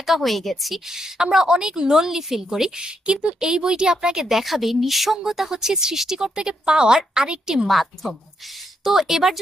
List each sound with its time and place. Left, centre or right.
0.0 s speech: centre
0.9 s speech: centre
7.6 s speech: centre